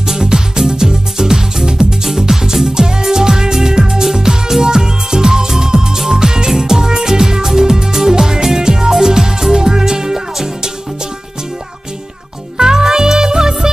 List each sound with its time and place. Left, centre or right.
0.0 s music: centre
12.5 s music: right